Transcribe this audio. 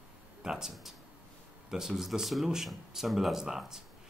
That's it. This is the solution. Simple as that.